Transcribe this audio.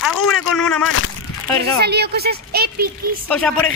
Hago una con una mano. A ver, Nos han salido cosas epiquísimas. O sea, por